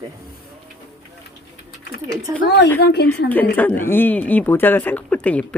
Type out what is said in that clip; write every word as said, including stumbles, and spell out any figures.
네. 진짜 괜찮아? 어, 이건 괜찮네. 괜찮아. 이, 이 모자가 생각보다 예쁘.